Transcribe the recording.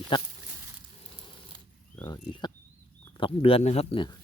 อีกสัก 2 เดือนนะครับ เนี่ย